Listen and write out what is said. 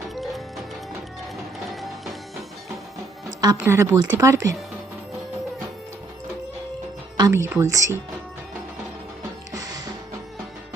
আপনারা বলতে পারবেন? আমি বলছি।